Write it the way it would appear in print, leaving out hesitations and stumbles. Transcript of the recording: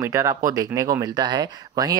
Metre आपको देखने को मिलता है। वहीं।